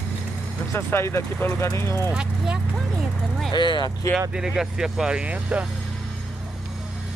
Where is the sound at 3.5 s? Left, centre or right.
Left.